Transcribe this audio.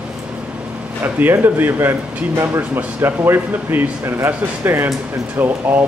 At the end of the event, team members must step away from the piece and it has to stand until all